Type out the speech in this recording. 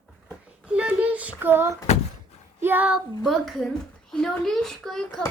Hilolişko ya bakın. Hilolişko'yu.